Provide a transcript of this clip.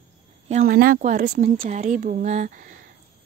Yang mana aku harus mencari bunga.